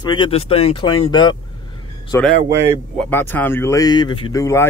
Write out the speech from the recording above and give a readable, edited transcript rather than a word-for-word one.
We get this thing cleaned up, so that way, by the time you leave, if you do like